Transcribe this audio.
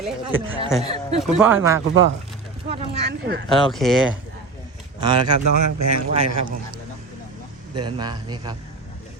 คุณพ่อให้มาคุณพ่อ พ่อทำงานค่ะ โอเค เอาละครับน้องฮักแพงไหว้นะครับผม เดินมานี่ครับ